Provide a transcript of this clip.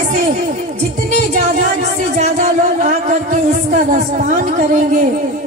से जितने ज्यादा से ज्यादा लोग आकर के इसका रसपान करेंगे।